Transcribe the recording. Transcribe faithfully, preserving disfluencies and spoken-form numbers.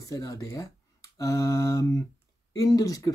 That are there. Um, in the description.